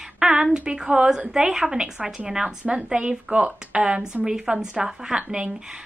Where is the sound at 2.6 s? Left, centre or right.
Right.